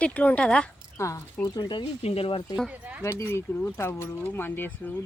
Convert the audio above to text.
ఇట్లా ఉంటుందా? పూతుంటుంది, పిందెలు పడతాయి. గడ్డి వీకుడు, తవ్వుడు, మందేసుడు.